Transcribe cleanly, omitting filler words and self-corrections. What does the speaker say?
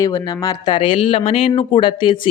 ಮಾರ್ತಾರೆ, ಎಲ್ಲ ಮನೆಯನ್ನು ಕೂಡ ತೇಲ್ಸಿ.